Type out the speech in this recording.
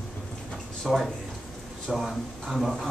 So I did. So I'm